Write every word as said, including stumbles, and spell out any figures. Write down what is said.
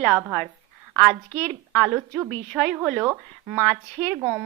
Lovers, আজকের আলোচ্য বিষয় হলো মাছের গমন।